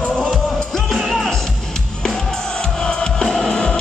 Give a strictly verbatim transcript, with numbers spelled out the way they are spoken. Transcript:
No más.